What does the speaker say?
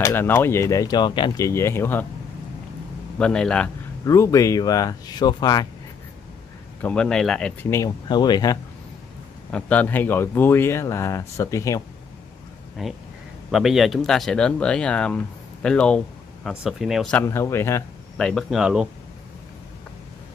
Là nói vậy để cho các anh chị dễ hiểu hơn. Bên này là Ruby và Sapphire, còn bên này là Espinel ha quý vị ha. Tên hay gọi vui là Stihel. Đấy. Và bây giờ chúng ta sẽ đến với cái lô Spinel xanh ha quý vị ha, đầy bất ngờ luôn.